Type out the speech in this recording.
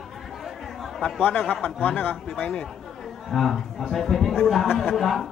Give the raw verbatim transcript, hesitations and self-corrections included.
ปั่นป้อนนะครับปั่นป้อนนะครับปีใหม่นี่ อ่าไปไปไปอู้ดังไปอู้ดัง.